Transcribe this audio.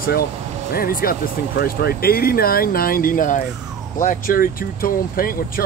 Sale. Man, he's got this thing priced right. $89.99. Black cherry two-tone paint with